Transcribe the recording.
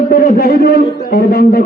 টাকা জাহিদুল তার বান্দা।